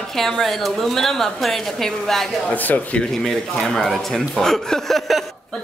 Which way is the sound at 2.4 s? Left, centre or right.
Left.